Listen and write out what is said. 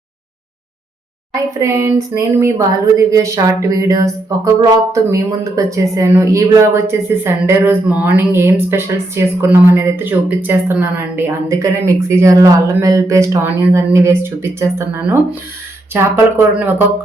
Hi friends, నేను మీ బాలు దివ్య short videos ఒక వ్లాగ్తో మీ ముందుకు వచ్చేసాను. ఈ వ్లాగ్ వచ్చేసి సండే రోజు మార్నింగ్ ఏం స్పెషల్స్ చేసుకున్నాం అనేది అయితే చూపించేస్తున్నానండి. అందుకనే మిక్సీ జార్లో అల్లం వెల్లుల్లి పేస్ట్, ఆనియన్స్ అన్నీ వేసి చూపించేస్తున్నాను. చేపల కూరని ఒక్కొక్క